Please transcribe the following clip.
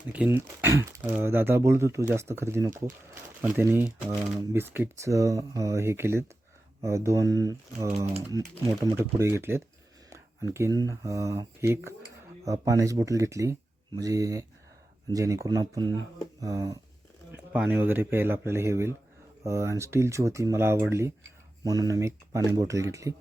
आणखीन दादा बोलत होतो जास्त खरेदी नको, पण त्यांनी बिस्किटचं हे केलेत, दोन मोठे मोठे पुडे घेतलेत. आणखीन एक पाण्याची बॉटल घेतली, म्हणजे जेणेकरून आपण पाणी वगैरे प्यायला आपल्याला हे होईल. आणि स्टीलची होती, मला आवडली म्हणून मी एक पाणी बॉटल घेतली.